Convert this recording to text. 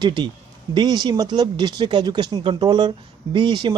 DEC मतलब district education controller, BEC।